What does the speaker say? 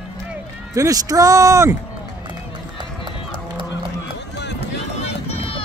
Finish strong!